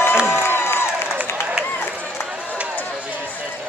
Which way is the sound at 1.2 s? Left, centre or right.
Right.